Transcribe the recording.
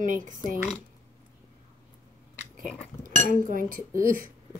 Mixing. Okay, I'm going to,